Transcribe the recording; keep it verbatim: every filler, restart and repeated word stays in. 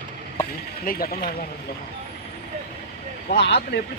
இன்னைக்கு சட்டம் ஆத்துல எப்படி?